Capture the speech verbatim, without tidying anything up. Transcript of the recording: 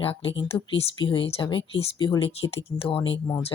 রাখলে কিন্তু ক্রিস্পি হয়ে যাবে। ক্রিস্পি হলে খেতে কিন্তু অনেক মজা।